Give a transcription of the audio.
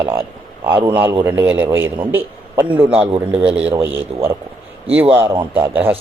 6/4/2025 నుండి 12/4/2025 వరకు ఈ వారం అంతా గ్రహ.